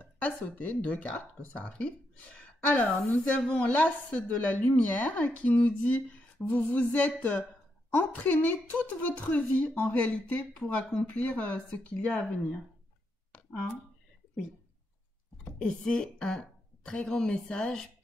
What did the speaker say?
A sauté, deux cartes, ça arrive. Alors, nous avons l'as de la lumière qui nous dit: vous vous êtes entraîné toute votre vie en réalité pour accomplir ce qu'il y a à venir. Hein? Oui. Et c'est un très grand message.